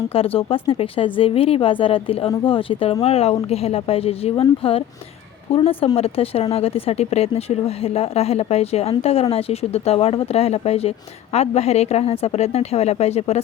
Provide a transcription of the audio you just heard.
अहंकार जोपासण्यापेक्षा जेव्हेरी बाजारातील अनुभवाची तळमळ लावून घ्यायला पाहिजे. जीवनभर पूर्ण समर्थ शरणागतीसाठी प्रयत्नशील राहायला पाहिजे. अंतःकरणाची शुद्धता वाढवत राहायला पाहिजे. आत बाहेर एक राहण्याचा प्रयत्न ठेवायला पाहिजे.